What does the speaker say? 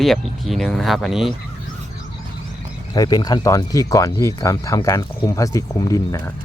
รียบอีกทีนึงนะครับ อันนี้ ไปเป็นขั้นตอนที่ก่อนที่การทำการคลุมพลาสติกคลุมดินนะฮะ